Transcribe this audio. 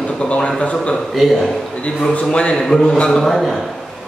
Untuk pembangunan infrastruktur? Iya. Jadi belum semuanya nih? Belum semuanya.